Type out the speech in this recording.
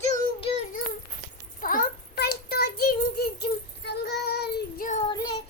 Zoom zoom पाऊस पडतो, gym gym gym अंगल जोले.